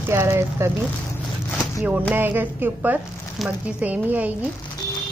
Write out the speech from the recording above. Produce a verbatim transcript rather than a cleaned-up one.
प्यारा है इसका भी। ये ओढ़ना आएगा इसके ऊपर, मग्जी सेम ही आएगी।